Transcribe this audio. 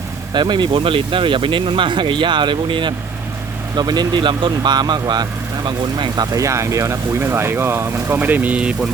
แต่ไม่มีผลผลิตนะเราอย่าไปเน้นมันมากไอ้หญ้าอะไรพวกนี้นะ เราไปเน้นที่ลำต้นปาล์มมากกว่านะบางคนแม่งตัดแต่หญ้าอย่างเดียวนะปุ๋ยไม่ใส่ก็มันก็ไม่ได้มีผล